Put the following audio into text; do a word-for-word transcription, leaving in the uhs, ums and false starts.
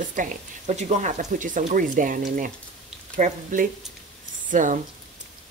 Understand? But you're gonna have to put you some grease down in there. Preferably some.